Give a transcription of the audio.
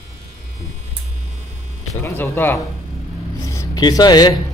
Kan zo ta. Khisa e.